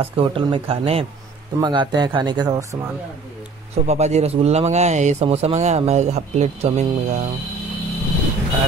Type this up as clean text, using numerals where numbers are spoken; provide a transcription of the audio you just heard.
के होटल में खाने, तो मंगाते हैं खाने के सब सामान। सो पापा जी रसगुल्ला मंगाए, ये समोसा मंगाया, मैं half plate chowmein मंगाया हूँ।